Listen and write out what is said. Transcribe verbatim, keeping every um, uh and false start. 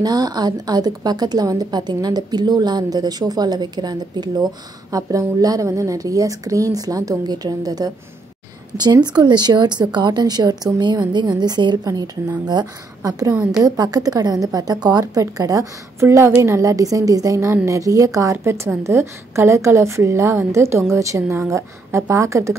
அது அதுக்கு பக்கத்தில் வந்து பார்த்திங்கன்னா அந்த பில்லோலாம் இருந்தது, ஷோஃபாவில் வைக்கிற அந்த பில்லோ. அப்புறம் உள்ளார வந்து நிறைய ஸ்க்ரீன்ஸ்லாம் தொங்கிட்டு இருந்தது. ஜென்ஸ்க்குள்ள ஷர்ட்ஸு, காட்டன் ஷர்ட்ஸுமே வந்து இங்கே வந்து சேல் பண்ணிகிட்டு இருந்தாங்க. அப்புறம் வந்து பக்கத்து கடை வந்து பார்த்தா கார்பெட் கடை. ஃபுல்லாகவே நல்லா டிசைன் டிசைனாக நிறைய கார்பெட்ஸ் வந்து கலர் கலர்ஃபுல்லாக வந்து தொங்க வச்சுருந்தாங்க. அதை பார்க்கறதுக்கு.